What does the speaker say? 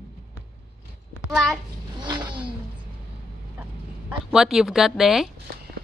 Black seeds. What you've got there?